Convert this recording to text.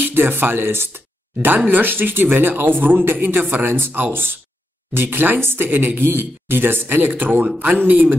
Der Fall ist, dann löscht sich die Welle aufgrund der Interferenz aus. Die kleinste Energie, die das Elektron annehmen